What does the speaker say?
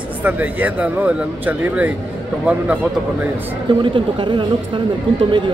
Esta leyenda, ¿no?, de la lucha libre y tomarme una foto con ellos. Qué bonito en tu carrera, ¿no? Que estar en el punto medio.